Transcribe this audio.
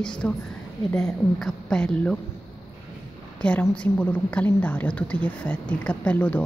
Ed è un cappello che era un simbolo, un calendario a tutti gli effetti, il cappello d'oro.